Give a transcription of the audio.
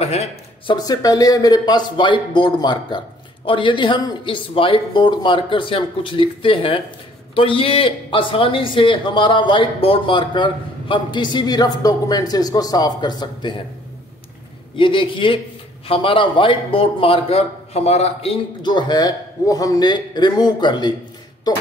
हैं। सबसे पहले है मेरे पास white board marker, और यदि हम इस white board marker से हम कुछ लिखते हैं तो ये आसानी से हमारा white board marker हम किसी भी रफ डॉक्यूमेंट से इसको साफ कर सकते हैं। ये देखिए, हमारा white board marker, हमारा इंक जो है वो हमने रिमूव कर ली। तो।